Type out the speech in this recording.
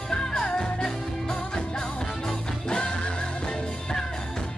Burn it, mama, down. Burn, burn.